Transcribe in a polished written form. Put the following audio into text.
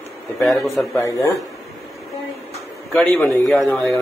दोपहर को सरप्राइज है, कड़ी बनेगी आज हमारे घर।